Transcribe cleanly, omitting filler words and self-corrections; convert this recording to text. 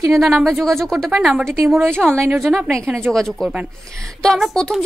স্ক্রিনে দেওয়া নাম্বার যোগাযোগ করতে পারেন, নাম্বারটি ইমো রয়েছে, অনলাইনের জন্য আপনি এখানে যোগাযোগ করবেন। তো আমরা প্রথম।